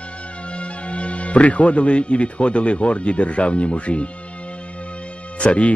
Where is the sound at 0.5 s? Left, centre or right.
Left.